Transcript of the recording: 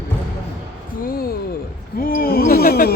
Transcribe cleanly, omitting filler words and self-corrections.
Good. Good.